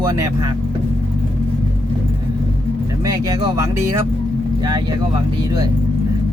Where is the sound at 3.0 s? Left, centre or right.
Centre.